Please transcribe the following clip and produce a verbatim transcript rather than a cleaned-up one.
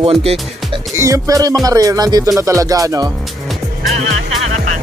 one K. Yung, pero yung mga rare, nandito na talaga, no? Ah, sa harapan.